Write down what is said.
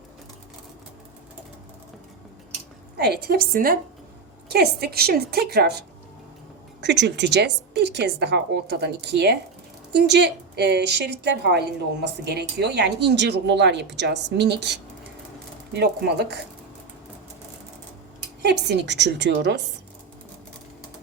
Evet, hepsini kestik. Şimdi tekrar küçülteceğiz. Bir kez daha ortadan ikiye. İnce şeritler halinde olması gerekiyor. Yani ince rulolar yapacağız. Minik lokmalık. Hepsini küçültüyoruz.